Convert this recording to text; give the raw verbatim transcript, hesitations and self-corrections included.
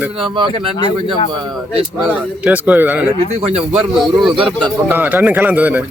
நம்ம நன்னி கொஞ்சம் டேஸ்ட் குறைவு. டேஸ்ட் குறைவு தானே? இது கொஞ்சம் உவர்ப்பு, உருவு உவர்ப்பு தான். ஆ, ரெண்டும் கலந்தது.